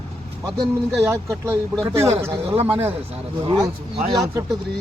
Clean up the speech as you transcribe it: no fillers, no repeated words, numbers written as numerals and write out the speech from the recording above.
18 ಯಾಕೆ ಕಟ್ಲ ಈ ಬಿಡ? ಕಟ್ಟಿದ್ದಾರೆ ಸರ್, ಎಲ್ಲ ಮನೆ ಇದೆ ಸರ್ ಅದು. ಇದು ಯಾಕೆ ಕಟ್ಟಿದ್ರಿ?